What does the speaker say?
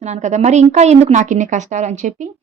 కదా, మరి ఇంకా ఎందుకు నాకు ఇన్ని కష్టాలు అని చెప్పి.